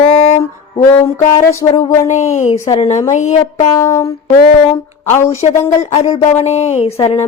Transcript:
ஓம் ஓம்கார ஸ்வரூபனே சரணமையப்பா. ஓம் ஔஷதங்கள் அருள்பவனே சரண.